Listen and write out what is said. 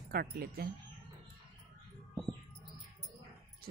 काट लेते हैं।